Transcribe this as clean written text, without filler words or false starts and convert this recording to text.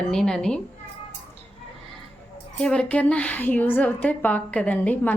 అన్నీనని. ఎవరికైనా యూజ్ అవుతే బాగా కదండి.